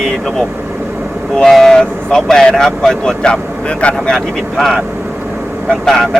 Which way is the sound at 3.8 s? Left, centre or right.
Left.